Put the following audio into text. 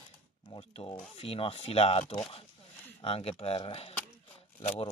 molto fino, affilato, anche per lavoro.